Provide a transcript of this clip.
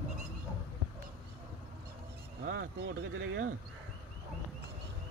हाँ, तू उठ के चले गया।